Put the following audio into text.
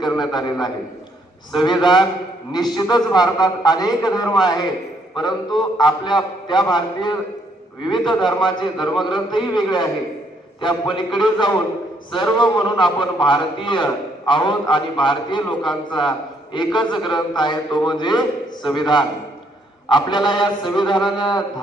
करण्यात आलेला आहे. संविधान निश्चितच भारतात अनेक धर्म आहेत, परंतु आपल्या त्या भारतीय विविध धर्माचे धर्मग्रंथही वेगळे आहेत. त्या पलीकडे जाऊन सर्व म्हणून आपण भारतीय आहोत आणि भारतीय लोकांचा एकच ग्रंथ आहे, तो म्हणजे संविधान. आपल्याला या संविधानानं.